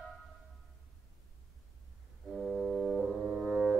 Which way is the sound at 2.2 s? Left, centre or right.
Centre.